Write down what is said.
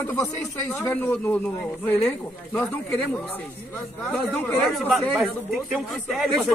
Quando vocês três estiverem no elenco, nós não queremos vocês. Nós não queremos vocês. Mas tem que ter um critério.